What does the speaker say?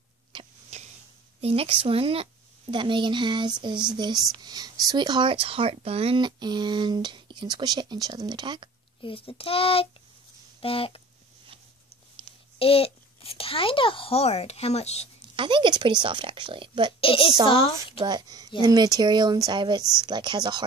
Okay. The next one that Megan has is this Sweethearts Heart Bun, and you can squish it and show them the tag. Here's the tag. Back. It's kind of hard. How much? I think it's pretty soft, actually. But it's soft, but the material inside of it's like has a hard.